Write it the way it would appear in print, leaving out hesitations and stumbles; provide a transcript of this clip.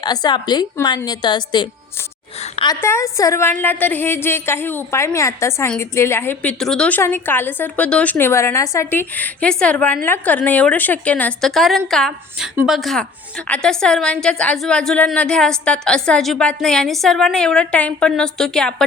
असं आपली मान्यता असते. आता सर्वांना तर हे जे काही उपाय मी आता सांगितलेले आहे पितृदोष आणि कालसर्पदोष निवारणासाठी, हे सर्वांना करणं एवढं शक्य नसतं. कारण का बघा, आता सर्वांच्याच आजूबाजूला नद्या असतात असं अजिबात नाही आणि सर्वांना एवढा टाईम पण नसतो की आपण.